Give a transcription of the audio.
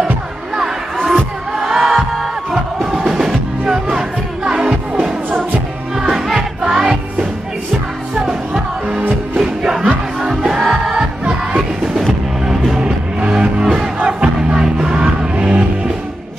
Young life is never cold. You're acting like a fool, so take my advice. It's not so hard to keep your eyes on the prize. Or fight like Ali.